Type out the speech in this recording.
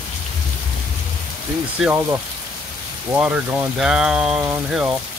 You can see all the water going downhill.